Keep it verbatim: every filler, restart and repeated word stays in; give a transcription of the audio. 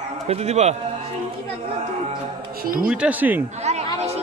খেতে দিবা? দুইটা শিং।